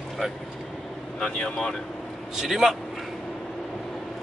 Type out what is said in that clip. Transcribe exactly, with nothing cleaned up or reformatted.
はい。何山あれ？尻間。